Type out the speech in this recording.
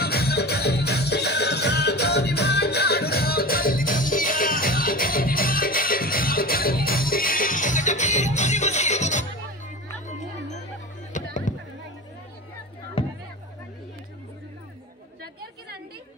దగ్గరికి రండి.